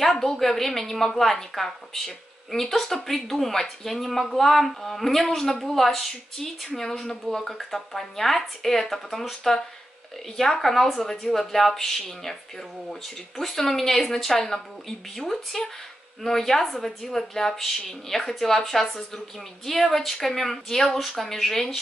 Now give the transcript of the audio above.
Я долгое время не могла никак вообще, не то что придумать, я не могла, мне нужно было ощутить, мне нужно было как-то понять это, потому что я канал заводила для общения в первую очередь. Пусть он у меня изначально был и бьюти, но я заводила для общения. Я хотела общаться с другими девочками, девушками, женщинами.